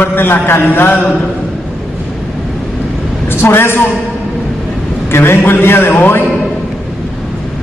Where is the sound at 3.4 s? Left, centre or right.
Left.